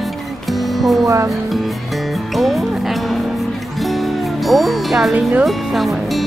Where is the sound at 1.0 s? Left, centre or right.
Right.